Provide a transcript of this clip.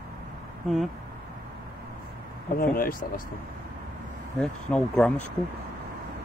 I never noticed that last time. Yeah, it's an old grammar school.